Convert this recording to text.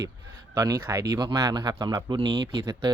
ตอนนี้ขายดีมากๆนะครับสำหรับรุ่นนี้พรีเซนเตอร์